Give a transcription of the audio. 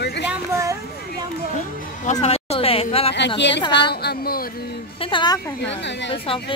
De amor, de amor. Mostra lá de perto. Vai lá, Fernando. Aqui eles falam amor. Senta lá, Fernando. O pessoal vê.